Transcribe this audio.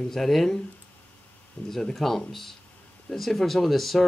Brings that in, and these are the columns. Let's say, for example, the